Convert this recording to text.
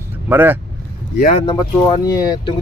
མ་རེད། ཡ་རྣམ་པ་ཚོ་ཨ་ནི་སྟོན་གི།